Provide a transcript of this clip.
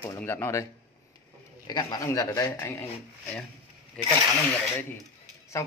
Cổ lồng giặt nó ở đây. Cái cặn bã lồng giặt ở đây anh nhá. Cái cặn bã lồng giặt ở đây thì sau.